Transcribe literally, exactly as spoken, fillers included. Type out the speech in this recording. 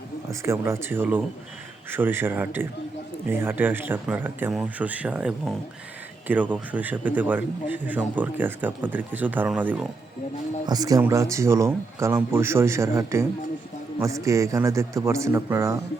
আজকে আমরা আছি হলো সরিষার হাটে। এই হাটে আসলে আপনারা কেমন সরিষা এবং কীরকম সরিষা পেতে পারেন সে সম্পর্কে আজকে আপনাদের কিছু ধারণা দিব। আজকে আমরা আছি হলো কালামপুর সরিষার হাটে। আজকে এখানে দেখতে পাচ্ছেন আপনারা।